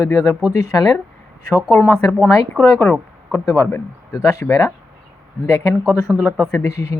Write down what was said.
2025 সালের সকল মাছের পোনাই ক্রয় করতে পারবেন। তো চাষি ভাইরা দেখেন কত সুন্দর লাগতেছে দেশি শিং।